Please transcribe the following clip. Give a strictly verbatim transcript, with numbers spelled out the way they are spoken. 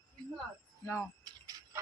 না।